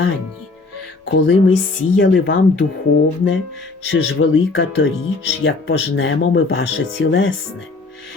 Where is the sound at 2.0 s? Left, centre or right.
Left.